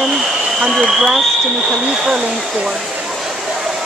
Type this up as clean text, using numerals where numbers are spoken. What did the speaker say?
100 breast, Timmy Khalifa, lane 4.